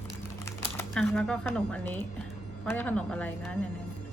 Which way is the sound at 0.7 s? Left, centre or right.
Centre.